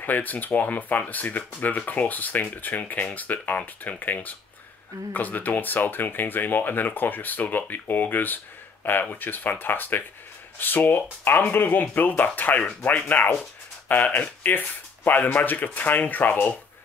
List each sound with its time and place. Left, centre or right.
0.0 s speech: left